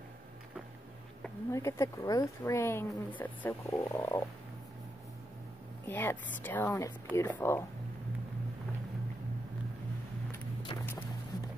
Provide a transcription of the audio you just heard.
Look at the growth rings. That's so cool. Yeah, it's stone. It's beautiful.